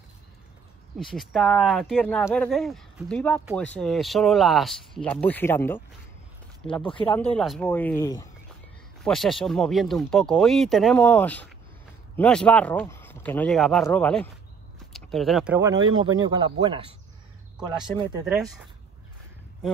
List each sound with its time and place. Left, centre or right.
0.9 s speech: centre
6.9 s speech: centre
7.3 s speech: centre
18.2 s speech: centre